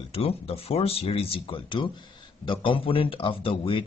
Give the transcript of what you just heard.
To the force here is equal to the component of the weight.